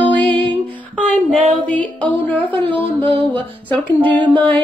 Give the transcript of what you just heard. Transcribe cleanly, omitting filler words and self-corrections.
Mowing. I'm now the owner of a lawnmower, so I can do my